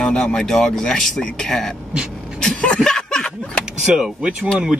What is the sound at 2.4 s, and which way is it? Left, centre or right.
Speech, centre.